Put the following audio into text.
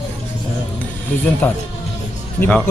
Prezentat. Ne